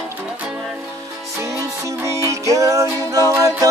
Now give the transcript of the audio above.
Seems to me, girl, you know I don't.